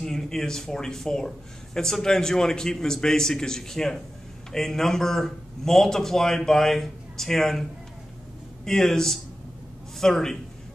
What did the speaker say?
Is 44. And sometimes you want to keep them as basic as you can. A number multiplied by 10 is 30.